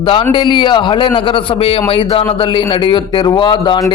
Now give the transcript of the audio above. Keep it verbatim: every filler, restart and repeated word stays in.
ದಾಂಡೇಲಿಯ ಹಳೆ ನಗರಸಭೆಯ ಮೈದಾನದಲ್ಲಿ ನಡೆಯುತ್ತಿರುವ ದಾಂಡೇಲಿ.